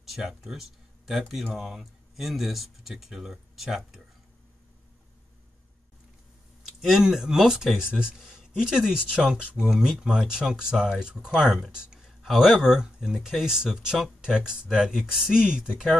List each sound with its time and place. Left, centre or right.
0.0 s speech: centre
6.8 s speech: centre